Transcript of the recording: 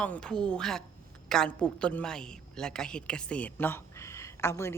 องผู้ฮักการปลูกต้นไม้และก็เฮ็ดเกษตรเนาะ เอามื้อนี้